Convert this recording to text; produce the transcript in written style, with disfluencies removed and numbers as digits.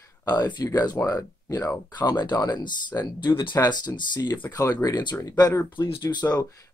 If you guys want to, you know, comment on it and do the test and see if the color gradients are any better, please do so.